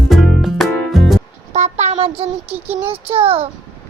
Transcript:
পাপা, আমার জন্য কি কিনেছো?